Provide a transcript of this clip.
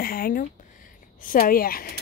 Hang them. So yeah.